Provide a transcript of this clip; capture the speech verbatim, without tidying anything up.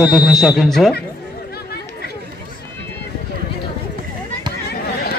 देख्न सकिन्छ।